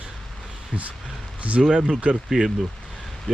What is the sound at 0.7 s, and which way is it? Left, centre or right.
Speech, right.